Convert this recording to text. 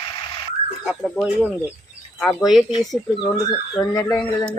అక్కడ గొయ్యి ఉంది. ఆ గొయ్యి తీసి ఇప్పుడు 2 నెలలు అయింది కదండి.